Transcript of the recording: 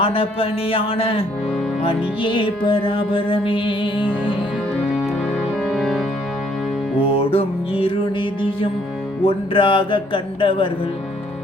பணியான அணியே பராபரமே. ஓடும் இருநிதியும் ஒன்றாக கண்டவர்கள்.